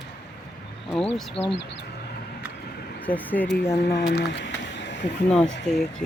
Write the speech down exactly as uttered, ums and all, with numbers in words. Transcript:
А ось вам ця серія Нана. Пухнастий який.